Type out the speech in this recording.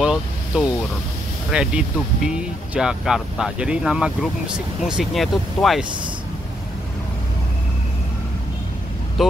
World Tour Ready to Be Jakarta. Jadi nama grup musiknya itu Twice.